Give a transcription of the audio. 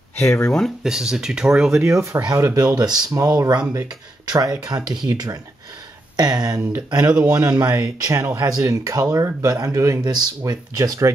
Hey everyone, this is a tutorial video for how to build a small rhombic triacontahedron. And I know the one on my channel has it in color, but I'm doing this with just